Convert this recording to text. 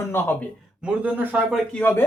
হবে। মূর্ধন্য ষয়ের পরে কি হবে?